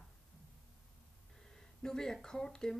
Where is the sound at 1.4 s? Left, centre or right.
Centre.